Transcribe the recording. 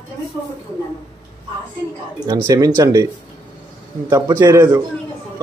నన్ను క్షమించండి, నేను తప్పు చేయలేదు.